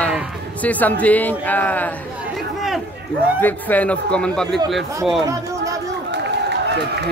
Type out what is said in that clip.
Say something. Big fan. Big fan of Common Public Platform. Love you, love you. Okay,